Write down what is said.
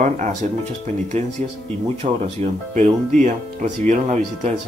A hacer muchas penitencias y mucha oración, pero un día recibieron la visita del